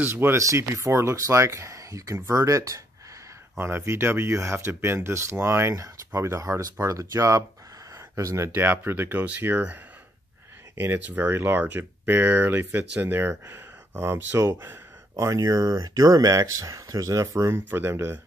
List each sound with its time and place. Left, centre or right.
0.0 s speech: right
0.4 s speech: right
3.5 s speech: right
10.8 s speech: right
14.6 s a sound: right
15.2 s speech: right
17.6 s speech: right